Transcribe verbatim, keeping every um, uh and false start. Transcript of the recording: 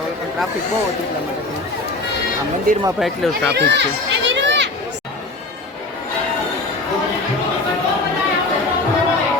પણ ટ્રાફિક બહુ હતું એટલા માટે આ મંદિરમાં પણ એટલું ટ્રાફિક છે.